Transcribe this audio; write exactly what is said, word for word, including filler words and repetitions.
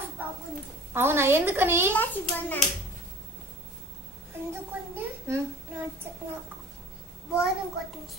బాగుంది. అవునా, ఎందుకని? అందుకంటే ఉమ్. నాకు బోరింగ్ కొట్టింది.